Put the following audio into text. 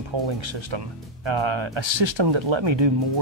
Polling system, a system that let me do more.